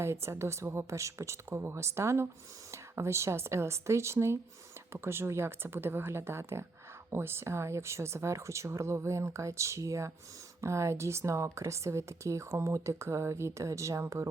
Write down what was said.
До свого першопочаткового стану, весь час еластичний. Покажу, як це буде виглядати. Ось, якщо зверху чи горловинка, чи дійсно красивий такий хомутик від джемперу.